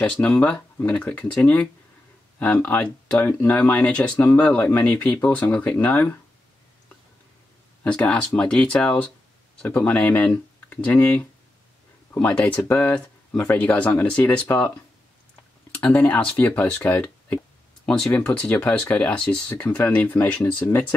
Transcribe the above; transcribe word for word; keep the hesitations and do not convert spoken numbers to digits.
S number. I'm gonna click continue. Um, I don't know my N H S number like many people, so I'm gonna click no. And it's gonna ask for my details. So put my name in, continue, put my date of birth. I'm afraid you guys aren't gonna see this part. And then it asks for your postcode. Once you've inputted your postcode, it asks you to confirm the information and submit it.